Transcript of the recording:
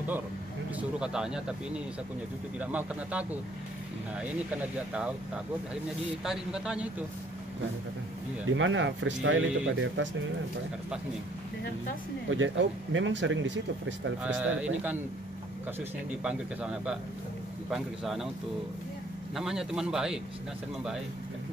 Motor disuruh katanya, tapi ini saya punya cucu tidak mau karena takut. Nah, ini karena dia tahu takut, akhirnya ditarik katanya itu. Iya. Di mana freestyle itu Pak, di Hertasning ini Pak? Hertasning. Di Hertasning. Oh, memang sering di situ freestyle. Ini kan kasusnya dipanggil ke sana Pak, dipanggil ke sana untuk namanya teman baik, sedang teman baik.